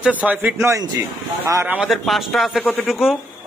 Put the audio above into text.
6 fit 9 ইঞ্চি। আর আমাদের পাশটা আছে কতটুকু?